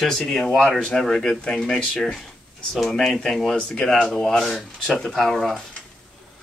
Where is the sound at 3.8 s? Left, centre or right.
Centre.